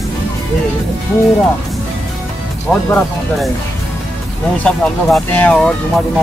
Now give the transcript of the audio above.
ये पूरा बहुत बड़ा समुद्र है। यही सब हम लोग आते हैं और जुमा जुमा।